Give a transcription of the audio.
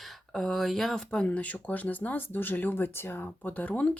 Я впевнена, що кожен з нас дуже любить подарунки.